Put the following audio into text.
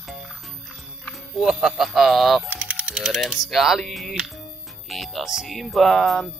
Wow, keren sekali. Kita simpan.